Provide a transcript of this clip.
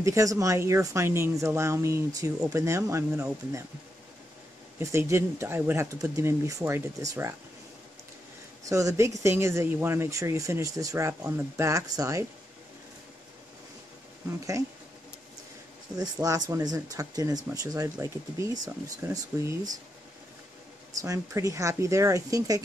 Because my ear findings allow me to open them, I'm going to open them. If they didn't, I would have to put them in before I did this wrap. So the big thing is that you want to make sure you finish this wrap on the back side. Okay. So this last one isn't tucked in as much as I'd like it to be, so I'm just going to squeeze. So I'm pretty happy there. I think I